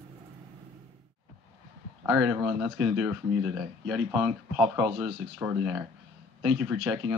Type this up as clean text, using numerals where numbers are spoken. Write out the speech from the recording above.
All right, everyone, that's going to do it for me today. Yeti Punk, pop culturist extraordinaire. Thank you for checking.